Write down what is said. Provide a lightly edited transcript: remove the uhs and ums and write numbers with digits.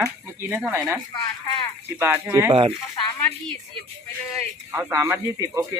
เมื่อกี้นี่เท่าไหร่นะ บาทค่ะ 10 บาทใช่ไหม 10 บาท เอาสามมัด20ไปเลย เอา3 มัด 20โอเค